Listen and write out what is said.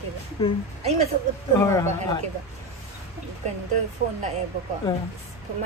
ꯑꯩ ꯃꯁꯛ ꯎꯠꯀꯅꯨ ꯍꯣꯏ, ꯍꯣꯏ, ꯍꯥꯏꯔꯛꯀꯦꯕ꯫ ꯀꯩꯅꯣ ꯇꯧꯋꯦ, ꯐꯣꯟ ꯂꯥꯛꯑꯦꯕꯀꯣ꯫